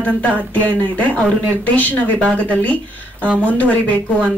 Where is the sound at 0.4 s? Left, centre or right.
Left.